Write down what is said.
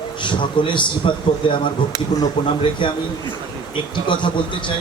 সকলের শ্রীপাদ পদ্মে আমার ভক্তিপূর্ণ প্রণাম রেখে আমি একটি কথা বলতে চাই।